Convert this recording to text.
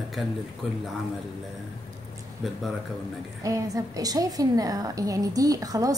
كلل كل عمل بالبركة والنجاح. طب شايف ان يعني دي خلاص.